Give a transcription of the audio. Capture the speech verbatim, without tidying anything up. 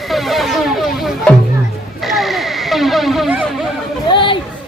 ஏய்.